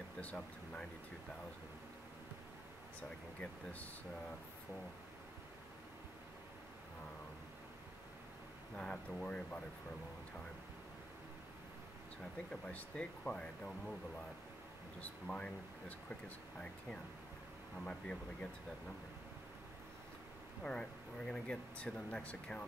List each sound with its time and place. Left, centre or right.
0.2 s speech: centre
8.7 s speech: centre
12.2 s speech: centre
15.0 s speech: centre
20.7 s speech: centre